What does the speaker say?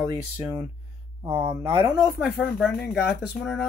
These soon. Now, I don't know if my friend Brendan got this one or not.